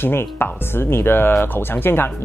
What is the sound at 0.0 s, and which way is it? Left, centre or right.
Speech, left.